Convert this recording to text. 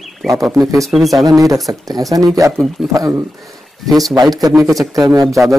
तो आप अपने फेस पर भी ज़्यादा नहीं रख सकते। ऐसा नहीं कि आप फेस वाइट करने के चक्कर में आप ज़्यादा।